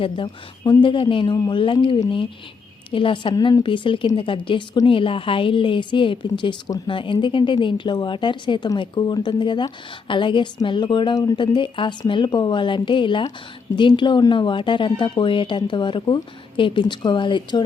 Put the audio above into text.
చేద్దాం. ముందుగా నేను ముల్లంగిని ఇలా సన్నని పీసుల కింద కట్ చేసుకుని ఇలా ఆయిల్ వేసి వేపించేసుకుంటున్నాను. ఎందుకంటే దీంట్లో వాటర్ శాతం ఎక్కువ ఉంటుంది కదా, అలాగే స్మెల్ కూడా ఉంటుంది. ఆ స్మెల్ పోవాలంటే ఇలా దీంట్లో ఉన్న వాటర్ అంతా పోయేటంత వరకు వేపించుకోవాలి.